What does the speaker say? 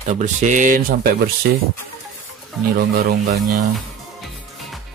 Kita bersihin sampai bersih. Ini rongga-rongganya.